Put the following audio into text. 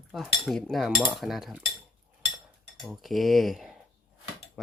หีบน้ำเหมาะขนาดครับ โอเค